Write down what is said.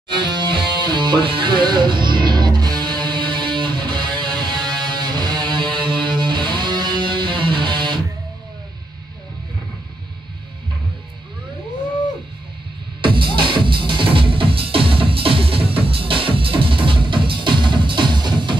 But Chris.